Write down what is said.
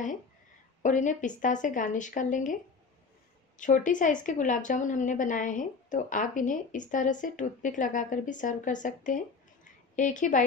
है और इन्हें पिस्ता से गार्निश कर लेंगे। छोटी साइज़ के गुलाब जामुन हमने बनाए हैं, तो आप इन्हें इस तरह से टूथपिक लगाकर भी सर्व कर सकते हैं। एक ही बाइट।